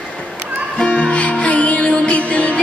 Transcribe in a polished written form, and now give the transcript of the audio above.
Hay algo que tal